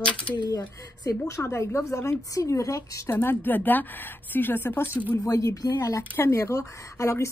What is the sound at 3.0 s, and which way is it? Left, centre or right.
A woman's voice, left.